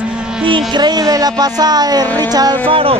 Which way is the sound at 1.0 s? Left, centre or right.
Right.